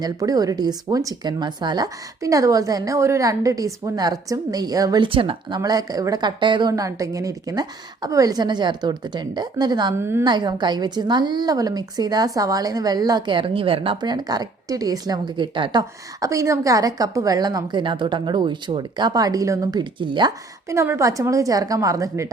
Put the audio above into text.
മഞ്ഞൾപ്പൊടി, 1 teaspoon chicken masala, പിന്നെ അതുപോലെ തന്നെ ഒരു 2 ടീസ്പൂൺ നിറച്ചും നെയ്യ്, വെളിച്ചെണ്ണ. നമ്മളെ ഇവിടെ കട്ടായതുകൊണ്ടാണ് കേട്ടോ ഇങ്ങനെ ഇരിക്കുന്നത്. അപ്പോൾ വെളിച്ചെണ്ണ ചേർത്ത് കൊടുത്തിട്ടുണ്ട്. എന്നിട്ട് നന്നായിട്ട് നമുക്ക് കൈവച്ച് നല്ലപോലെ മിക്സ് ചെയ്ത് ആ സവാളയിൽ നിന്ന് വെള്ളമൊക്കെ ഇറങ്ങി വരണം. അപ്പോഴാണ് കറക്റ്റ് ടേസ്റ്റിൽ നമുക്ക് കിട്ടുക കേട്ടോ. അപ്പോൾ ഇനി നമുക്ക് അര കപ്പ് വെള്ളം നമുക്ക് ഇതിനകത്തോട്ട് അങ്ങോട്ട് ഒഴിച്ചു കൊടുക്കുക. അപ്പോൾ അടിയിലൊന്നും പിടിക്കില്ല. പിന്നെ നമ്മൾ പച്ചമുളക് ചേർക്കാൻ മറന്നിട്ടുണ്ട്.